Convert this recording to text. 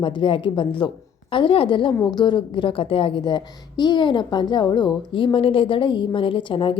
ಮದುವೆ ಆಗಿ ಬಂದಳು. ಆದರೆ ಅದೆಲ್ಲ ಮುಗ್ದೋಗಿರೋ ಕತೆ ಆಗಿದೆ. ಈಗ ಏನಪ್ಪ ಅಂದರೆ ಅವಳು ಈ ಮನೇಲೇ ಇದ್ದಾಳೆ, ಈ ಮನೇಲೇ ಚೆನ್ನಾಗಿ.